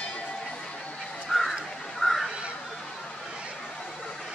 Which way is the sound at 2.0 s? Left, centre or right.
Centre.